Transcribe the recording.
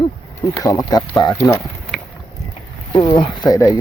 มันเข้ามากัดปลาพี่น้อง โอ้ ใส่ได้อยู่